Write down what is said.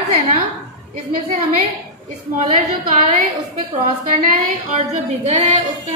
है ना, इसमें से हमें स्मॉलर जो कार है उस पर क्रॉस करना है और जो बिगर है उस पर।